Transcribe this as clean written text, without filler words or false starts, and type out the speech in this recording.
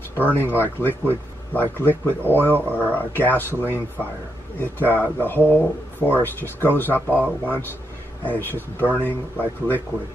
It's burning like liquid oil or a gasoline fire. The whole forest just goes up all at once, and it's just burning like liquid.